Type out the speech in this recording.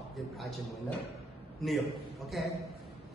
យើងប្រើជាមួយនឹងនាម Okay.